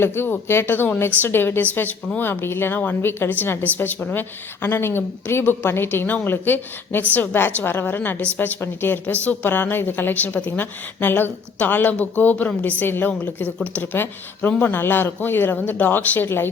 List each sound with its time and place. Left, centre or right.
0.0 s a woman's voice: left
2.4 s a woman's voice: left